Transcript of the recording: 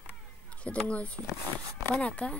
Yo tengo ese. Van acá.